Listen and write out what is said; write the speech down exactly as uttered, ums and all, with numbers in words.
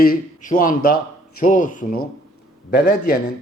Şu anda çoğusunu belediyenin.